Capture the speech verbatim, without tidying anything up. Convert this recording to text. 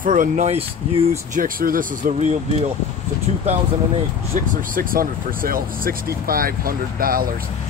For a nice used Gixxer, this is the real deal. It's a two thousand eight Gixxer six hundred for sale, sixty-five hundred dollars.